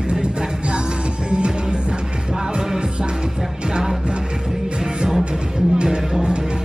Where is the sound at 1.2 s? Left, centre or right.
Right.